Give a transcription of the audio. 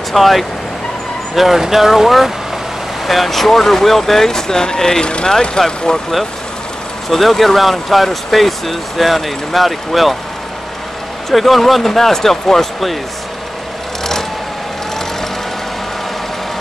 Tight. They're narrower and shorter wheelbase than a pneumatic type forklift, so they'll get around in tighter spaces than a pneumatic will. Jerry, go and run the mast up for us, please.